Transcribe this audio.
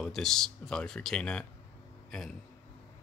With this value for Knet and.